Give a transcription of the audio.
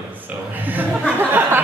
So.